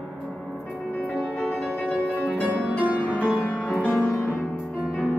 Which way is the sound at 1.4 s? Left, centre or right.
Left.